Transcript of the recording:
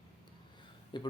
ఇప్పుడు.